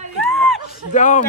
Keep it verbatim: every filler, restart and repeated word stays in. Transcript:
Dumb.